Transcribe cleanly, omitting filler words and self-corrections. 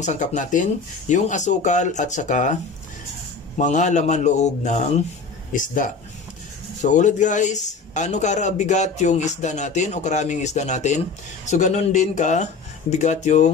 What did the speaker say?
Sangkap natin, yung asukal at saka mga laman loob ng isda. So ulit guys, ano karabigat yung isda natin o karaming isda natin? So ganun din ka bigat yung